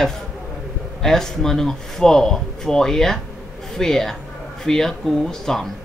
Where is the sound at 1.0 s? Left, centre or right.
Centre.